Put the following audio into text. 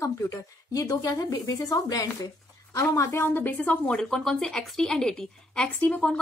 Computer. ये दो क्या थे basis of brand पे। अब हम आते हैं on the basis of model, कौन कौन से, XT and AT। XT में कौन